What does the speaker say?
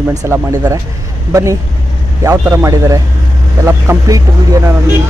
ಎಲ್ಲ ಮಾಡಿದ್ದಾರೆ. ಬನ್ನಿ, ಯಾವ ಥರ ಮಾಡಿದ್ದಾರೆ ಎಲ್ಲ ಕಂಪ್ಲೀಟ್ ವೀಡಿಯೋನ ನಾನು.